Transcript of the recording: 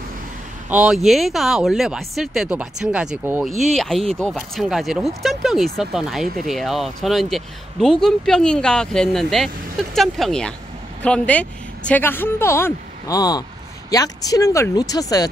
얘가 원래 왔을 때도 마찬가지고 이 아이도 마찬가지로 흑점병이 있었던 아이들이에요. 저는 이제 녹음병인가 그랬는데 흑점병이야. 그런데 제가 한번 약 치는 걸 놓쳤어요.